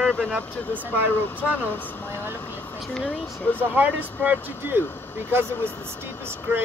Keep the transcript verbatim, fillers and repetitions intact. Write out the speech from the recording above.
And up to the spiral tunnels Mueva lo que le está Yo no hice. Was the hardest part to do because it was the steepest grade.